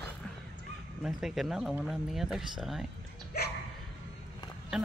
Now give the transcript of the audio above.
And I think another one on the other side. And